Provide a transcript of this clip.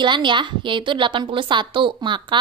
ya, yaitu 81. Maka